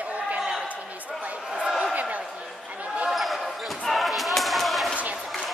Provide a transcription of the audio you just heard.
The old Grand Valley team used to play, because the old Grand Valley team, I mean, they would have to go really slow to even have a chance at beating.